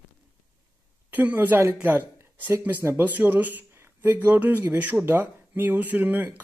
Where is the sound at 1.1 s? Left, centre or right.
Right.